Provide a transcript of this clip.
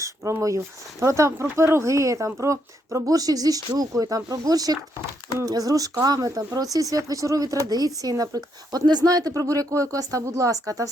Про мою, там, про пироги, там, про борщик зі щукою, там, про борщик з грушками, там, про ці святвечорові традиції, наприклад. От не знаєте про буряковий квас, та будь ласка, та.